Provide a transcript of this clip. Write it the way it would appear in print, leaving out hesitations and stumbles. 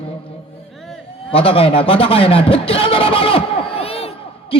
কথা কয় না, কথা কয় না, ঠিক কিনা যারা বলো? কি?